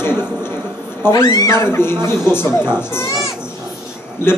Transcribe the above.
خیلی خوب. آقای مرد هندی غسل کرد.